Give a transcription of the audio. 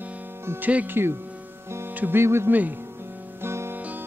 And take you to be with me.